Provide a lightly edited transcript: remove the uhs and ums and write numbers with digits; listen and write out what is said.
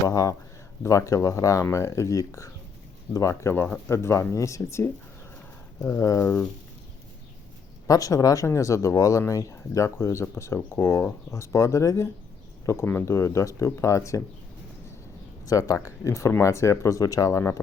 Вага 2 кг, вік 2 місяці. Перше враження: задоволений. Дякую за посилку господареві. Рекомендую до співпраці. Це так, інформація прозвучала на.